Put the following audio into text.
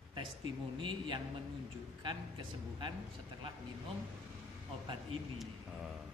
Testimoni yang menunjukkan kesembuhan setelah minum obat ini.